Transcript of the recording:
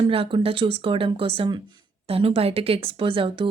రాకుండా చూసుకోవడం కోసం తను బయటకు ఎక్స్పోజ్ అవుతూ.